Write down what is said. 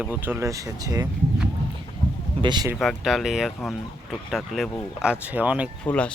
লেবু চলে এসেছে। বেশিরভাগ ডালে এখন টুকটাক লেবু আছে, অনেক ফুল।